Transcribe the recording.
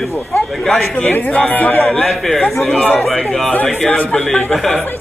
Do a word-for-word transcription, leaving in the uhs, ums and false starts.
The guy keeps uh, laughing and saying, "Oh my God, I cannot believe."